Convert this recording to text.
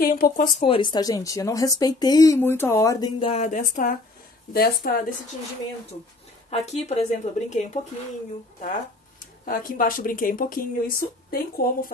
Um pouco com as cores, tá, gente? Eu não respeitei muito a ordem desse tingimento. Aqui, por exemplo, eu brinquei um pouquinho, tá? Aqui embaixo eu brinquei um pouquinho. Isso tem como fazer.